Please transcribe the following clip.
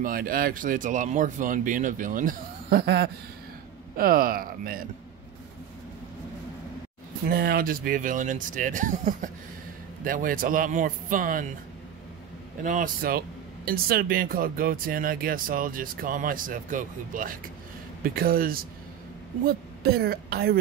Mind. Actually, it's a lot more fun being a villain. Ah, man. Nah, I'll just be a villain instead. That way it's a lot more fun. And also, instead of being called Goten, I guess I'll just call myself Goku Black. Because what better